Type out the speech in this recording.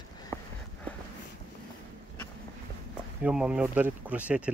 Eu m-am murdărit cu rusetele.